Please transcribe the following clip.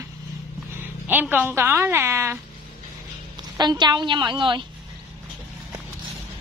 Em còn có là Tân Châu nha mọi người.